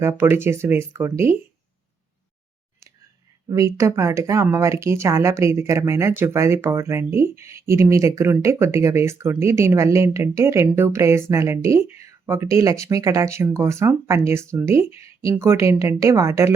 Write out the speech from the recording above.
పొడి చేసి వేసుకోండి. వీటితో పాటుగా అమ్మవారికి చాలా ప్రీతికరమైన జువ్వాది పౌడర్ అండి. ఇది మీ దగ్గర ఉంటే కొద్దిగా వేసుకోండి. దీనివల్ల ఏంటంటే రెండు ప్రయోజనాలండి. ఒకటి లక్ష్మీ కటాక్షం కోసం పనిచేస్తుంది. ఇంకోటి ఏంటంటే వాటర్లో.